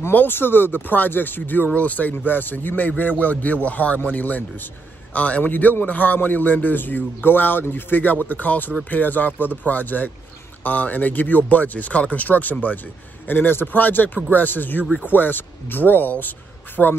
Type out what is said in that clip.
Most of the projects you do in real estate investing, you may very well deal with hard money lenders. And when you're dealing with the hard money lenders, you go out and you figure out what the cost of the repairs are for the project, and they give you a budget. It's called a construction budget. And then as the project progresses, you request draws from